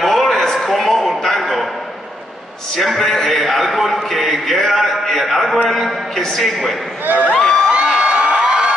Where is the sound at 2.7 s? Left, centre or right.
Centre.